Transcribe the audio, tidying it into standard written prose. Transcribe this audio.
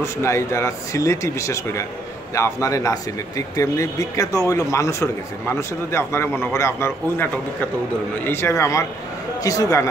নাই যারা সিলেটি বিশেষ করে যে আপনারে না চিনে, ঠিক তেমনি বিখ্যাত অইলো মানুষর গেছে। মানুষে যদি আপনারে মনে করে আপনার ওই নাটক বিখ্যাত, ওই ধরনের, এই হিসাবে আমার কিছু গান।